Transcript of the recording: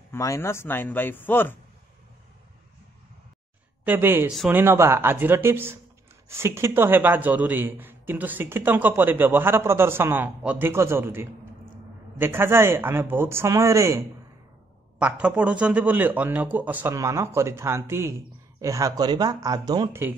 -9/4। ତେବେ ଶୁଣିନବା ଆଜିର ଟିପ୍ସ। ଶିକ୍ଷିତ ହେବା ଜରୁରୀ, କିନ୍ତୁ ଶିକ୍ଷିତଙ୍କ ପରି ବ୍ୟବହାର ପ୍ରଦର୍ଶନ ଅଧିକ ଜରୁରୀ। ଦେଖାଯାଏ ଆମେ ବହୁତ ସମୟରେ ପାଠ ପଢ଼ୁଛନ୍ତି ବୋଲି ଅନ୍ୟକୁ ଅସମ୍ମାନ କରିଥାନ୍ତି। ଏହା କରିବା ଆଦୌ ଠିକ୍।